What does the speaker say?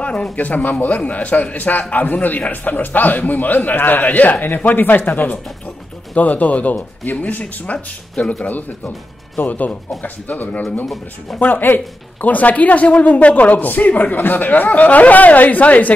Que esa es más moderna. Esa, algunos dirán, esta no está, es muy moderna, esta es de ayer. En Spotify está todo. Está todo, todo. Todo, todo, todo. Y en Musixmatch te lo traduce todo. Todo, todo. O casi todo, que no lo mismo, pero es igual. Bueno, con Shakira se vuelve un poco loco. Sí, porque cuando hace... Ahí, ¿sabes? Se